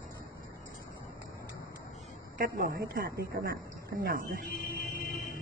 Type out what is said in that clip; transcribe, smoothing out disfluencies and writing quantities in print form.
Cắt bỏ hết hạt đi các bạn, cắt nhỏ ra.